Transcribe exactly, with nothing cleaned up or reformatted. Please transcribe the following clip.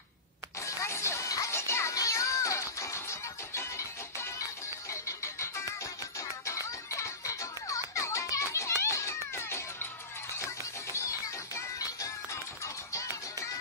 お菓子をかけてあげよう。もっと持ち上げて。